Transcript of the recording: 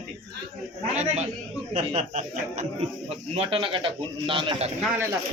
नोटा नका टाकून नाणं टाका. नाण्याला.